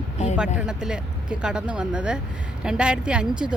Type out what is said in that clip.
ഈ പട്ടണത്തിലേക്ക് കടന്നു വന്നത്. 2005.